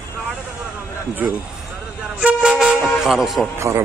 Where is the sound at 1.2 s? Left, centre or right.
Right.